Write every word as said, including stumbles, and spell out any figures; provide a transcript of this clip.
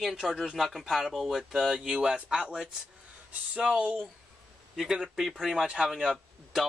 Charger is not compatible with the U S outlets, so you're gonna be pretty much having a double.